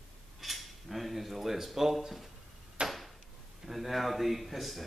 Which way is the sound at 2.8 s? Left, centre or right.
Right.